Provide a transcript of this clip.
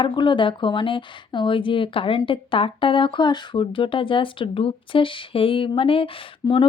তারগুলো দেখো, মানে ওই যে কারেন্টের তারটা দেখো, আর সূর্যটা জাস্ট ডুবছে, সেই মানে মনো।